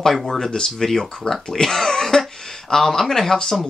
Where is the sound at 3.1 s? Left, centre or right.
Centre.